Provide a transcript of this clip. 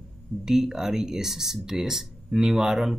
DRESS dress निवारण।